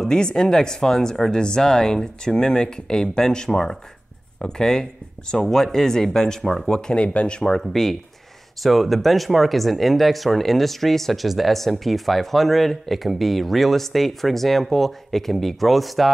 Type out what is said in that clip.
These index funds are designed to mimic a benchmark, okay? So what is a benchmark? What can a benchmark be? So the benchmark is an index or an industry such as the S&P 500. It can be real estate, for example. It can be growth stocks.